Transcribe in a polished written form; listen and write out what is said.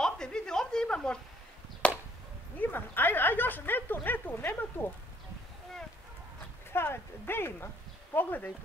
Ovde, vidi, ovde ima možda. Ima. Aj, aj još, ne tu, ne tu, nema tu. Ne. Da, gde ima? Pogledaj tu.